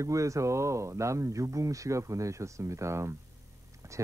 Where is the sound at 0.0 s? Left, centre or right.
Right.